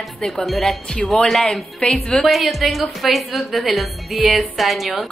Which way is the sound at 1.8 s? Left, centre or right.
Left.